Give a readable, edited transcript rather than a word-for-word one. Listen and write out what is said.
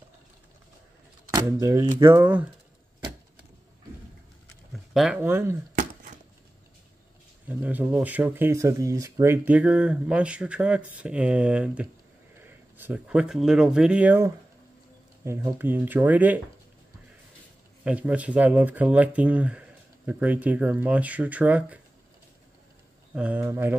And there you go. With that one. And there's a little showcase of these Grave Digger monster trucks. And it's a quick little video. And hope you enjoyed it. As much as I love collecting the Grave Digger monster truck, I don't